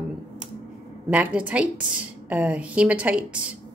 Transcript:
Magnetite, hematite.